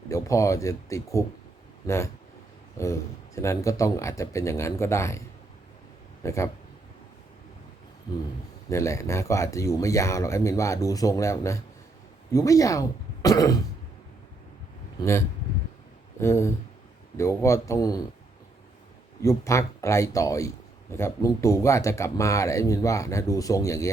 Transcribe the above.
เดี๋ยวพ่อจะติดคุกนะ ฉะนั้นก็ต้องอาจจะเป็นอย่างนั้นก็ได้ นะครับ นี่แหละนะก็อาจจะอยู่ไม่ยาวหรอกแอดมินว่าดูทรงแล้วนะ อยู่ไม่ยาว นะ เดี๋ยวก็ต้อง ยุบพรรคอะไรต่ออีกนะครับลุงตู่ก็อาจจะกลับมาแหละแอดมินว่านะดูทรงอย่างเงี้ย